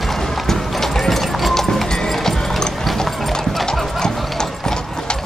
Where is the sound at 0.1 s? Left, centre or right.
Centre.